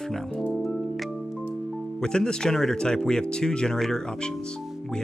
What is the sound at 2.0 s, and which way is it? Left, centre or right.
Speech, centre.